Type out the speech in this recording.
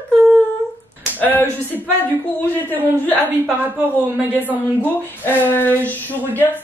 Coucou. Je sais pas du coup où j'étais rendue. Ah oui, par rapport au magasin Mango, je regarde.